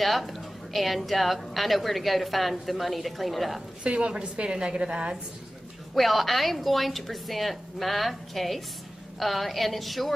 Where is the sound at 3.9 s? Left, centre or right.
Right.